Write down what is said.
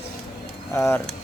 আর।